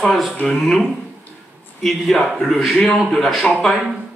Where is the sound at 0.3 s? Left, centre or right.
Left.